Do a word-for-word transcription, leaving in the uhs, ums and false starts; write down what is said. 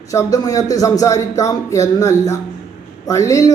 ശബ്ദമുയർത്തി സംസാരിക്കാം എന്നല്ല. പള്ളിയിൽ.